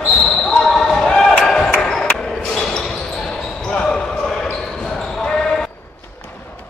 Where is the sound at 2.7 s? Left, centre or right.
Centre.